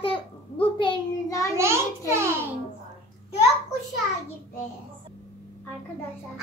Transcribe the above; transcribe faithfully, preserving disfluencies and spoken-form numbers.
Bu peynirler renk renk. Gökkuşağı gibi. Arkadaşlar.